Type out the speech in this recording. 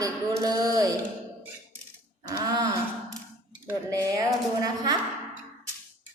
เด็กดูเลย หยดแล้วดูนะคะ